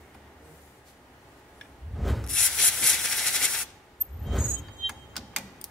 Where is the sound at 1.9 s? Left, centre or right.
Centre.